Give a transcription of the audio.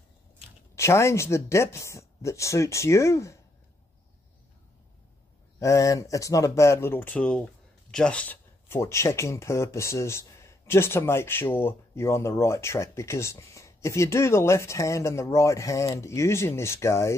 Change the depth that suits you, and it's not a bad little tool just for checking purposes, just to make sure you're on the right track, because if you do the left hand and the right hand using this gauge,